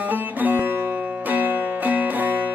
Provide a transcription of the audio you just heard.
(no speech)